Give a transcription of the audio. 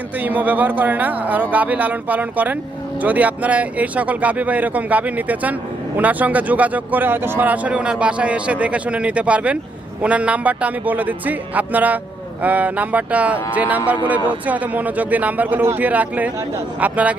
কিন্তু ইমো ব্যবহার করে না, আরও গাভী লালন পালন করেন। যদি আপনারা এই সকল গাভী বা এরকম গাভী নিতে চান, ওনার সঙ্গে যোগাযোগ করে হয়তো সরাসরি ওনার বাসায় এসে দেখে শুনে নিতে পারবেন। ওনার নাম্বারটা আমি বলে দিচ্ছি, আপনারা নাম্বারটা যে নাম্বারগুলো বলছি হয়তো মনোযোগ দিয়ে নাম্বারগুলো উঠিয়ে রাখলে আপনারা।